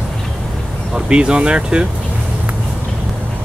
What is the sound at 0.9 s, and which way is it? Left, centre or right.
Speech, centre.